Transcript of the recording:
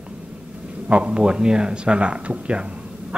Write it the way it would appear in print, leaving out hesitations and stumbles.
ออกบวชเนี่ยสละทุกอย่าง